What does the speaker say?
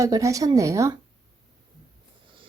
하셨네요.